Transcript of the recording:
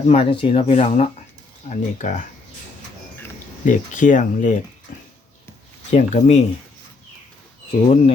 มาจังสีเนาะพี่น้องเนาะอันนี้ก็ เลขเคียงเลข เคียงก็มี 0